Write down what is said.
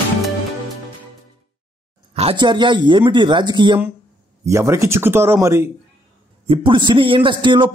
ఆచార్య ఏమిటి రాజకీయం? ఎవరికి చిక్కుతారో మరి? ఇప్పుడు సినీ ఇండస్ట్రీలో.